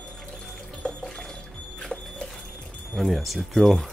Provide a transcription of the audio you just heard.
And yes, it will